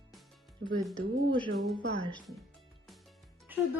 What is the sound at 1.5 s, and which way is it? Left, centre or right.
Speech, centre.